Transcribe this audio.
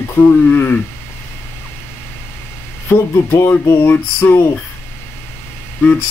Create. From the Bible itself, it